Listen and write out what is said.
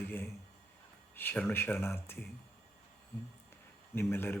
ಶರಣು ಶರಣಾರ್ಥಿ. ನಿಮ್ಮೆಲ್ಲರಿಗೂ.